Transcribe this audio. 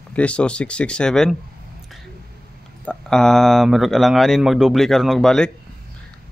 Okay, so 667. Meron alanganin magdoble karon og balik.